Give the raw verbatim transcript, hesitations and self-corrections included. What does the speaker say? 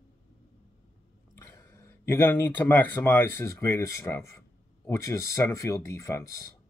You're gonna need to maximize his greatest strength, which is center field defense.